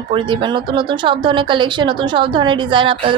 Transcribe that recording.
পরিয়ে দিবেন। নতুন নতুন সব ধরনের কালেকশন, নতুন সব ধরনের ডিজাইন আপনাদের।